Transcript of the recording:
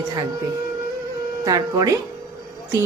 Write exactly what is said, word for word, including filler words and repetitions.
থাকবে। তারপরে।